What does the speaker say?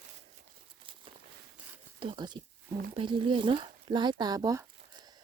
ตัวก็สิหมุนไปเรื่อยๆเนาะลายตาบ่